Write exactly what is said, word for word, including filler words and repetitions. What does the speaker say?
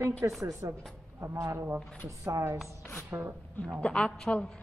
Think this is a, a model of the size of her, you know. The actual.